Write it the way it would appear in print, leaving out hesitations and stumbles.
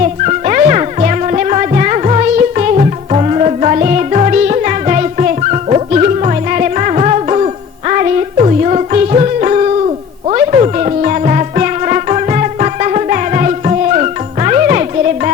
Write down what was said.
এলা কেমন মজা হইছে, অমৃত বলে দড়ি না গাইছে। ও কি ময়নারে মাহবু, আরে তুইও কি শুনলু, ওই ফুটে নিয়ালা চ্যাংরা কোনার কথা বেড়াইছে। আরে রাইতের।